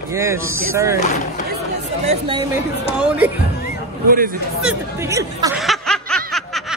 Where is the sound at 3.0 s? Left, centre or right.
Centre.